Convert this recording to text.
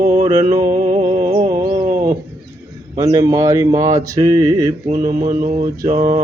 અને મારી મા છે પૂનમનો ચાંદ.